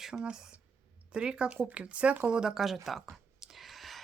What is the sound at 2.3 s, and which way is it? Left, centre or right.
Speech, centre.